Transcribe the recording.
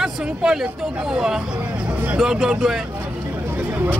Ŋkpɔ le Togoa ɖɔɖɔɖɔe.